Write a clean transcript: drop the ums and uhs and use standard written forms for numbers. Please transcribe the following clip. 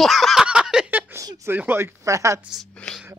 So you like fats?